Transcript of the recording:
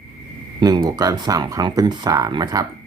1บวกกัน3ครั้งเป็น3นะครับ